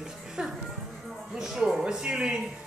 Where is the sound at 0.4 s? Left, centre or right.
Centre.